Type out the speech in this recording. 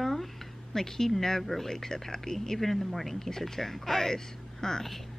Like, he never wakes up happy. Even in the morning, he sits there and cries. Huh.